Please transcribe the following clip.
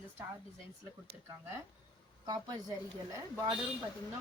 இந்த ஸ்டார் டிசைன்ஸில் கொடுத்துருக்காங்க. காப்பர் ஜரிகையில் பார்டரும் பார்த்தீங்கன்னா.